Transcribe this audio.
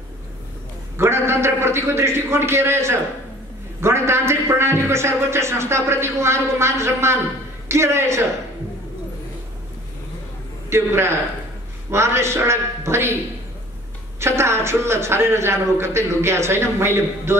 गणतन्त्रप्रतिको दृष्टिकोण के रहेछ, गणतान्त्रिक प्रणालीको सर्वोच्च संस्थाप्रतिको उहाँहरूको मान सम्मान के रहेछ, त्यो कुरा उहाँहरूले सडकभरि छताछुल्ल छरेर जानुभयो, कतै लुक्या छैन। मैले।